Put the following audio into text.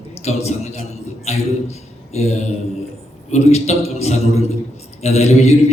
കമൽ സാറിനെ കാണുന്നത്. ആ ഒരു ഇഷ്ടം കമൽ സാറിനോടുണ്ട്. ഏതായാലും ഈ ഒരു